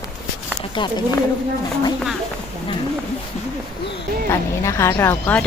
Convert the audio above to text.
อากาศเป็นไงคะลูกหนาวไหมหนาว ตอนนี้นะคะเราก็